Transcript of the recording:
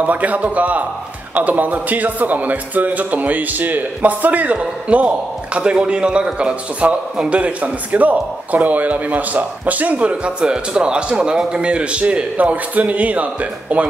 バケハとか、あとまあ T シャツとかもね普通にちょっともういいし、まあ、ストリートのカテゴリーの中からちょっと出てきたんですけど、これを選びました。まあ、シンプルかつちょっと足も長く見えるし、なんか普通にいいなって思い